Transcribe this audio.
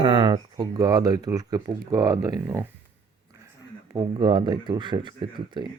Tak, pogadaj troszkę, pogadaj, no. Pogadaj troszeczkę tutaj.